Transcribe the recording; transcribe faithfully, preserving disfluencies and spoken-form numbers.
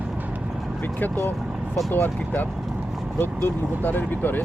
বিখ্যাত ফতোয়ার কিতাব রদ্দুল মুহতারের ভিতরে।